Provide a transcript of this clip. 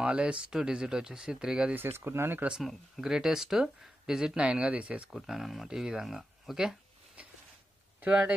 Smallest digit వచ్చేసి 3గా తీసేసుకుంటున్నాను. ఇక్కడ greatest digit 9గా తీసేసుకుంటున్నాను అనమాట ఈ విధంగా. ఓకే చూడండి.